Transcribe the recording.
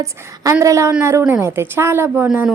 అందరు ఎలా ఉన్నారు? నేనైతే చాలా బాగున్నాను.